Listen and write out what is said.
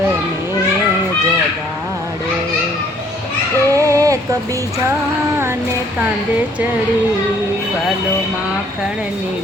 ને જગાડે. એક બીજાને કાંધે ચડી વાલો માખણની.